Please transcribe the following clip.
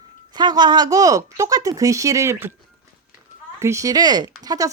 사과하고 똑같은 글씨를 찾아서.